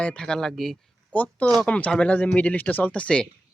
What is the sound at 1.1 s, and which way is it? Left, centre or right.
Speech, left.